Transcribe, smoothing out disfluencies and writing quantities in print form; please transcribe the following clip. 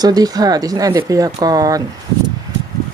สวัสดีค่ะ ดิฉันแอนเด็กพยากรณ์